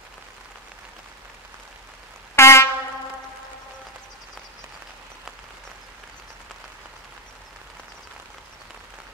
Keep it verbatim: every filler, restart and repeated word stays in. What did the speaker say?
(no speech)